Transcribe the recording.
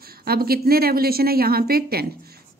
अब कितने रेवोल्यूशन है यहाँ पे? 10।